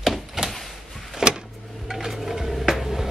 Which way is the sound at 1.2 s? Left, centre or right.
Centre.